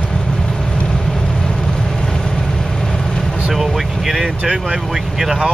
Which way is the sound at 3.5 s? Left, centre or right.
Centre.